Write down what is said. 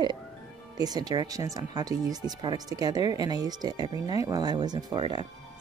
They sent directions on how to use these products together, and I used it every night while I was in Florida.